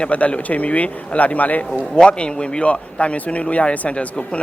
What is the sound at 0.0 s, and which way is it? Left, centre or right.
Speech, left.